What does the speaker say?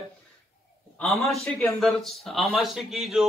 आमाशय के अंदर, आमाशय की जो